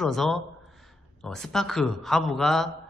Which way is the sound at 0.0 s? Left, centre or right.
Centre.